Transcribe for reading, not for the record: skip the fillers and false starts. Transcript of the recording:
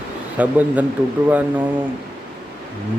સંબંધ તૂટવાનો.